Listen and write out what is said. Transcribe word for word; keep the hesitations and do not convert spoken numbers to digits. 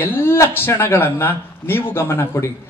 ಎಲ್ಲ ಕ್ಷಣಗಳನ್ನ ನೀವು ಗಮನ ಕೊಡಿ.